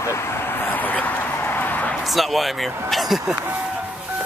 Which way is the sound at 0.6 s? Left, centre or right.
Left.